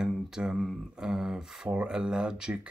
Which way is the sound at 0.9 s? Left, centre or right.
Centre.